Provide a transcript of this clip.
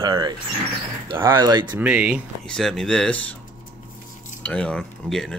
Alright, the highlight to me, he sent me this. Hang on, I'm getting it.